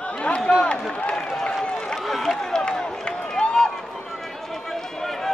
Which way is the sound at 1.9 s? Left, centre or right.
Centre.